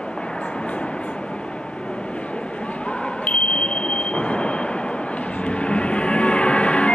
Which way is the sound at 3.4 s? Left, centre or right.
Left.